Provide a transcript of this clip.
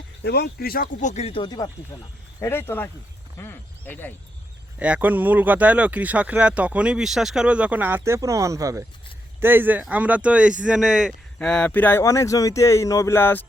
এবং কৃষক উপকৃত হতে পারতেছে না, এটাই তো নাকি? এটাই। এখন মূল কথা হলো কৃষকরা তখনই বিশ্বাস করবে যখন হাতে প্রমাণ পাবে। তো এই যে আমরা তো এই সিজনে প্রায় অনেক জমিতে এই নোবিলাস।